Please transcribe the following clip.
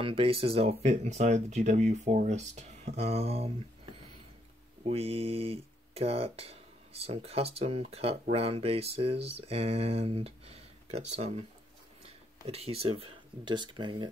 Bases that will fit inside the GW Forest. We got some custom cut round bases and got some adhesive disc magnet.